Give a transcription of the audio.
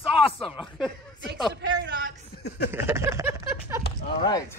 It's awesome. Thanks to Paradox. All right.